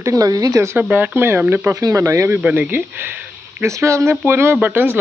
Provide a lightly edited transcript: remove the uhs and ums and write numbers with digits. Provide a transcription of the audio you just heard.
लगेगी, जैसे बैक में हमने पफिंग बनाई, अभी बनेगी। इस पर हमने पूरे में बटन्स।